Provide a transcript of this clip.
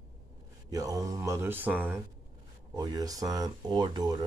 Your own mother's son, or your son or daughter.